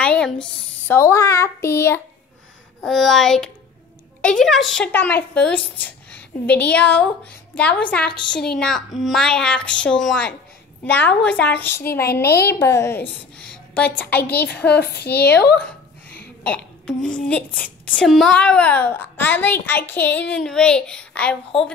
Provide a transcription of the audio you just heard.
I am so happy. Like, if you guys checked out my first video, that was actually not my actual one. That was actually my neighbor's. But I gave her a few. And tomorrow, I can't even wait. I hope.